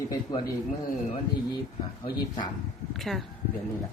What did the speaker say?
ไปตรวจอีกเมื่อวันที่25เอา23 ค่ะ เดือนนี้แหละ